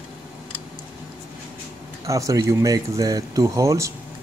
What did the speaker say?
After you make the two holes,